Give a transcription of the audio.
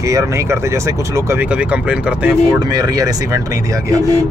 Care नहीं करते। जैसे कुछ लोग कभी कभी कंप्लेन करते हैं फोर्ड में rear AC vent नहीं दिया गया।